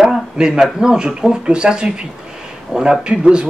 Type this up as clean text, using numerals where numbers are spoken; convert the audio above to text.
Mais maintenant, je trouve que ça suffit. On n'a plus besoin.